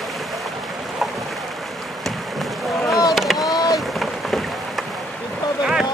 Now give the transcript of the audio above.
Come on, guys.